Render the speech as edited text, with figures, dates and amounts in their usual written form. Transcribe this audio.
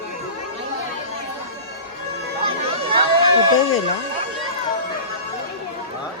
कुठे गेला?